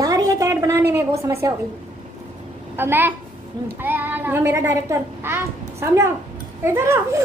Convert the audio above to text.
यार ये कैट बनाने में बहुत समस्या हो गई। और मैं ये मेरा डायरेक्टर। हाँ। सामने आओ, इधर आओ।